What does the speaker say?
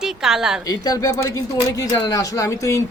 Colour. এইটার ব্যাপারে কিন্তু অনেকেই জানে না। আসলে আমি তো।